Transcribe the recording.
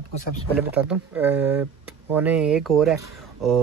आपको सबसे पहले बताता हूँ, 12:45 हो रहा है। और।